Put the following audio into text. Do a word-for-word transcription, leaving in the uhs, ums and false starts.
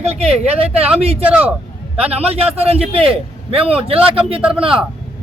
ఏదైతే హామీ ఇచ్చారో దాన్ని అమలు చేస్తారని చెప్పి మేము జిల్లా కమిటీ తరఫున.